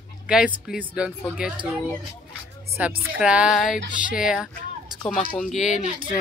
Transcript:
Guys, please don't forget to subscribe, share. Tuko Makongeni.